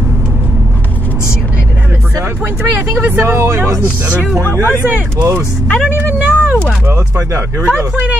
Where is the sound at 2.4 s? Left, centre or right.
Right.